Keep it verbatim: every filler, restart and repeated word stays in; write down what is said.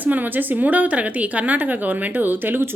మనం వచ్చేసి మూడవ తరగతి కర్ణాటక గవర్నమెంట్ తెలుగు.